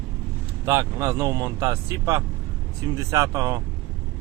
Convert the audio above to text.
Так, у нас знову монтаж сіпа 70-го.